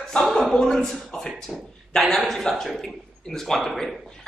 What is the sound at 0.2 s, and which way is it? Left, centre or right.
A man's voice, centre.